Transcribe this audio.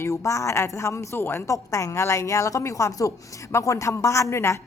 อยู่บ้านอาจจะทำสวนตกแต่งอะไรเงี้ยแล้วก็มีความสุขบางคนทำบ้านด้วยนะ